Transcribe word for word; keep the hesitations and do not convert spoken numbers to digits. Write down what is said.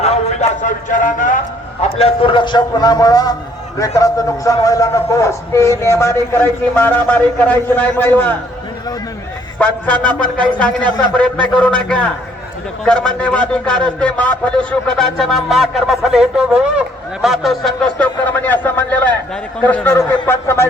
होईल अशा विचारानं आपल्या दुर्लक्षपणामुळं लेकराचं नुकसान व्हायला नको. कुस्ती नियमाने करायची, मारामारी करायची नाही पैलवान. पंचांना पण काही सांगण्याचा प्रयत्न करू नका. कर्मण्येवाधिकारस्ते मा फलेषु कदाचन मा कर्म फल हेतु भू मा तो संगोऽस्त्वकर्मणि असं म्हणलेलं आहे. कृष्णरूपी पंच.